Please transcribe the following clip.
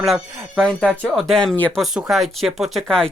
Pamiętacie ode mnie, posłuchajcie, poczekajcie.